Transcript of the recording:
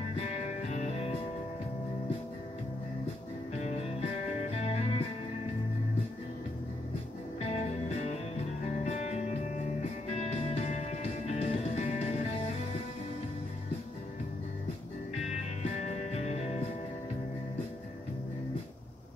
(no speech)